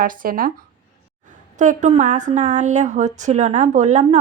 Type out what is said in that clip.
পারছে না। তো একটু মাছ না আনলে হচ্ছিল না, বললাম না।